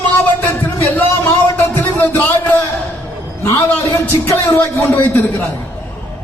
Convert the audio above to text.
மாவட்டத்திலும் எல்லா மாவட்டத்திலும் இந்த திராவிட நாதாரிகள் சிக்கலை உருவாக்கி கொண்டு வைத்திருக்கிறார்கள்.